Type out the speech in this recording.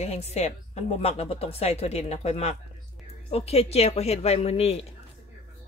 ແຮ່ງແຊບ. ຄັນບໍ່ມັກແລ້ວບໍ່ຕ້ອງໃສ່ຖົ່ວດິນນະ ຂ້ອຍມັກ. ໂອເຄ ແຈ່ວກໍເຮັດໄວ້ມື້ນີ້.